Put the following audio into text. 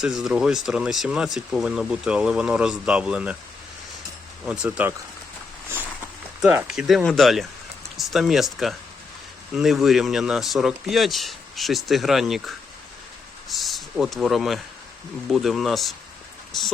З другої сторони 17 повинно бути, але воно роздавлене. Оце так. Так, ідемо далі. Стаместка не вирівняна 45, шестигранник з отворами буде в нас.